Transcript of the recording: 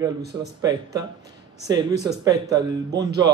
Lui se l'aspetta. Se lui si aspetta il buongiorno.